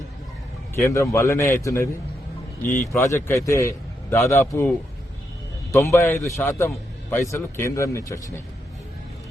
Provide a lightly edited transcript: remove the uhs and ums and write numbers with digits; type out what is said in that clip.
కేంద్రం వల్లనే అవుతున్నది. ఈ ప్రాజెక్ట్ అయితే దాదాపు 95% పైసలు కేంద్రం నుంచి వచ్చినాయి.